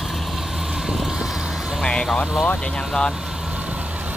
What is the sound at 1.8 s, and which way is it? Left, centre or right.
Speech, left.